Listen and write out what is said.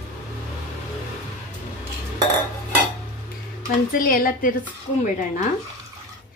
ಒಂದ್ಸಲಿ ಎಲ್ಲ ತಿರ್ಸ್ಕೊಂಬಿಡೋಣ.